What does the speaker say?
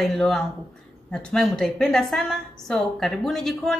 In-law wangu. Natumai mtaipenda sana. So karibuni jikoni.